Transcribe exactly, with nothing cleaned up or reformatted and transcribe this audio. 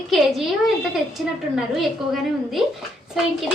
KG ఎంత తెచ్చినట్టున్నారు, ఎక్కువగానే ఉంది. సో ఇంక ఇది.